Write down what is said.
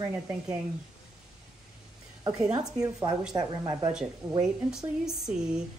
Ring and thinking, okay, that's beautiful. I wish that were in my budget. Wait until you see